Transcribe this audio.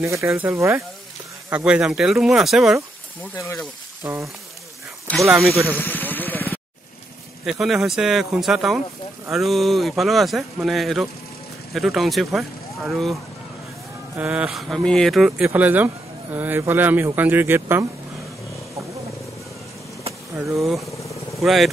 এনেকৈ তেল চেল ভৰাই আগবাঢ়ি যাম। তেলটো মোৰ আছে বাৰু। মোৰ তেল হৈ যাব। অঁ, ব'লা, আমি গৈ থাকোঁ। এইখনে হৈছে খুঞ্চা টাউন আৰু ইফালেও আছে, মানে এইটো টাউনশ্বিপ হয়। আৰু আমি এইটো এইফালে যাম। এইফালে আমি শুকানজুৰি গেট পাম আৰু পূৰা এইটো।